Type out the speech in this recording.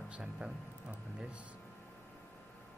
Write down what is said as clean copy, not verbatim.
Example, open this.